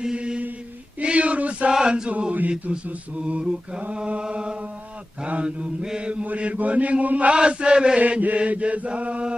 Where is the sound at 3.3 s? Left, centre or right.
Right.